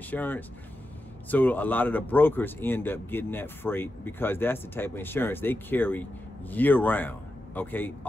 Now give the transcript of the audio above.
Insurance. So a lot of the brokers end up getting that freight because that's the type of insurance they carry year round, okay?